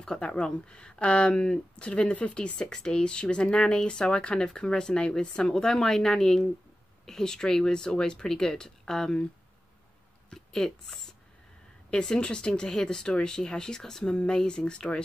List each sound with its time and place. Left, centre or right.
0.2 s speech: centre
10.3 s speech: centre